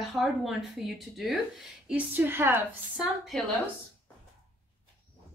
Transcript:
A hard one for you to do is to have some pillows.